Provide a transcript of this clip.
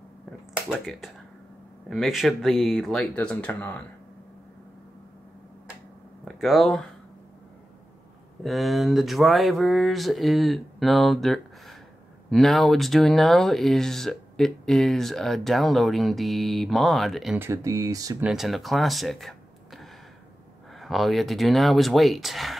And flick it. And make sure the light doesn't turn on. Let go. And the drivers is no, they're now what's doing now is it is downloading the mod into the Super Nintendo Classic. All you have to do now is wait.